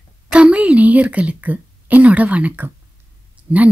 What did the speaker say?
தமிழ் நேயர்களுக்கு என்னோட வணக்கம். நான்